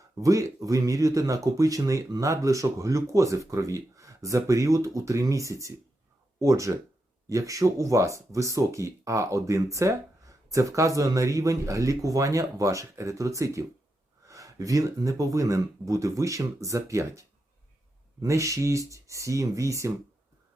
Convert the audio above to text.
Ви вимірюєте накопичений надлишок глюкози в крові за період у 3 місяці. Отже, якщо у вас високий А1С, це вказує на рівень глікування ваших еритроцитів. Він не повинен бути вищим за 5. Не 6, 7, 8.